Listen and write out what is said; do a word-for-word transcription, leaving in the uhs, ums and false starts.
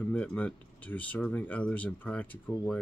Commitment to serving others in practical ways.